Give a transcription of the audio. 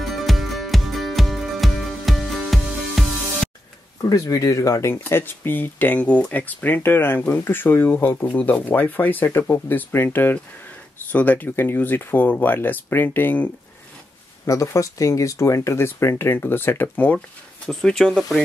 Today's video regarding HP TangoX printer. I am going to show you how to do the Wi-Fi setup of this printer so that you can use it for wireless printing. Now the first thing is to enter this printer into the setup mode. So switch on the